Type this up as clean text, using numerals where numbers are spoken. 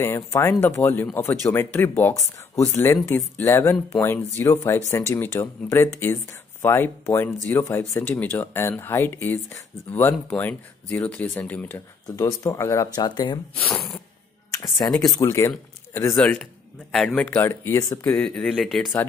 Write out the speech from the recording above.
Find the volume of a geometry box whose length is 11.05 centimeter, breadth is 5.05 centimeter and height is 1.03 centimeter। तो दोस्तों अगर आप चाहते हैं सैनिक स्कूल के result, admit card, ये सब के रिलेटेड सारी।